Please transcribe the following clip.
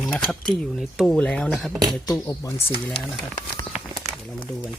นะครับที่อยู่ในตู้แล้วนะครับอยู่ในตู้อบบอนสีแล้วนะครับ เดี๋ยวเรามาดูกัน